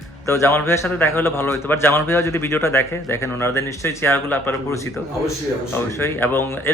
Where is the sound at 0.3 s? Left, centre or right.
Centre.